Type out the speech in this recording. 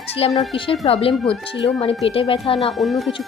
ছিলাম না কিসের প্রবলেম হচ্ছিল, মানে পেটে ব্যথা না অন্য কিছু।